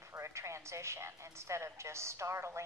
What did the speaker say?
For a transition instead of just startling.